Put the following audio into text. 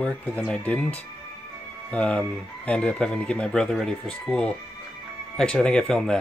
Work, but then I didn't. I ended up having to get my brother ready for school. Actually, I think I filmed that.